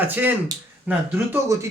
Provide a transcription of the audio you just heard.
আছেন না দ্রুত গতি।